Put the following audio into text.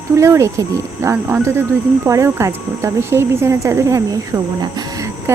তুলেও রেখে দিই, অন্তত 2 দিন পরেও কাচবো, তবে সেই বিছানার চাদরে আমি আর শোবো না।